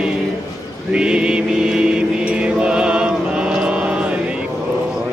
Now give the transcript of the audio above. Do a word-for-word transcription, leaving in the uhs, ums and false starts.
Primi, mila majko.